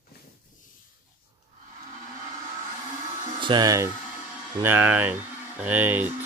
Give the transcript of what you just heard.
10, 9, 8.